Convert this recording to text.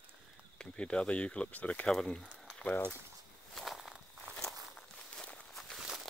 compared to other eucalypts that are covered in flowers.